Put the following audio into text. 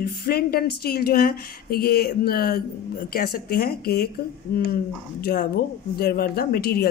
Flint and steel जो है ये कह सकते हैं कि एक जो है वो there were the material.